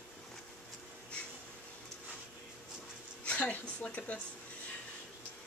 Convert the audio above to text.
Miles, look at this.